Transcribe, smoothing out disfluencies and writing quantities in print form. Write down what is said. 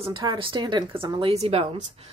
I'm tired of standing because I'm a lazy bones.